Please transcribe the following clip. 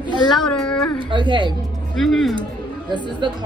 Louder. Okay. This is the